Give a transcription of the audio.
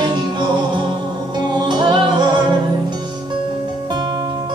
Anymore.